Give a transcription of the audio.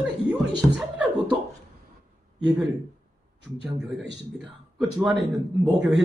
2월 23일 날 보통 예배를 중지한 교회가 있습니다. 그 주안에 있는 모 교회.